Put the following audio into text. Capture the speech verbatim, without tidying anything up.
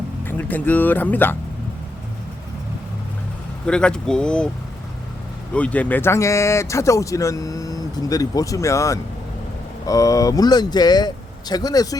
탱글탱글합니다. 그래가지고 요 이제 매장에 찾아오시는 분들이 보시면 어 물론 이제 최근에 수입.